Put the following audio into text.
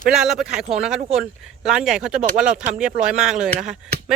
เวลาเราไปขายของนะคะ ทุกคนร้านใหญ่เขาจะบอกว่าเราทำเรียบร้อยมากเลยนะคะไม่